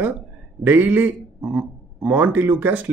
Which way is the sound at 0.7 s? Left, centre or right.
Right.